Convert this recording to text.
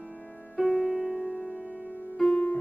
(no speech)